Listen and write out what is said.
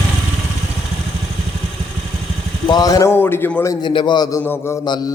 വാഹനം ഓടിക്കുമ്പോൾ എഞ്ചിന്റെ ഭാഗത്ത് നോക്കുക നല്ല.